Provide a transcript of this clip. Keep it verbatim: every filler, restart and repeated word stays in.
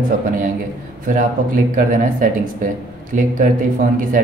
Open हो जाएंगे। फिर आपको क्लिक कर देना है सेटिंग्स पे। क्लिक करते ही फ़ोन की सेटिंग।